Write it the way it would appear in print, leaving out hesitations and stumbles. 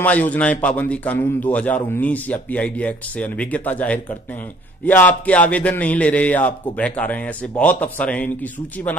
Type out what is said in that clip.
योजनाएं पाबंदी कानून 2019 या PID act से अनभिज्ञता जाहिर करते हैं, या आपके आवेदन नहीं ले रहे या आपको बहका रहे हैं। ऐसे बहुत अफसर हैं, इनकी सूची बना।